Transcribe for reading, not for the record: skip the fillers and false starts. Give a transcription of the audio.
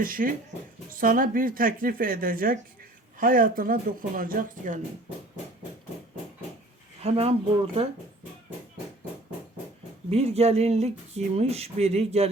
Kişi sana bir teklif edecek, hayatına dokunacak yani. Hemen burada bir gelinlik giymiş biri.